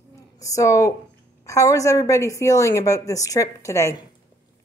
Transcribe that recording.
So, how is everybody feeling about this trip today?